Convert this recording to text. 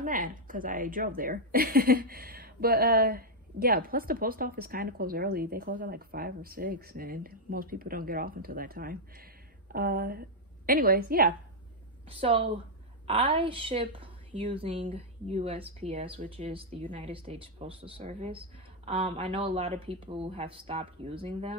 Mad because I drove there. But yeah, plus the post office kind of closed early. They close at like 5 or 6, and most people don't get off until that time. Anyways, yeah. So I ship using USPS, which is the United States Postal Service. I know a lot of people have stopped using them.